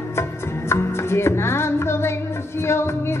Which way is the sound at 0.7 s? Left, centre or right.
Left.